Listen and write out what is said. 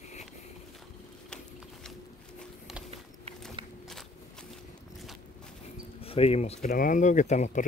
Seguimos grabando, que están los perritos.